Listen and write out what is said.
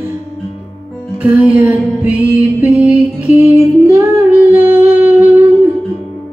Kaya't pipikit na lang.